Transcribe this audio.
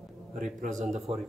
Represent the four.